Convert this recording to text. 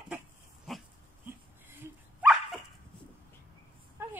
Okay.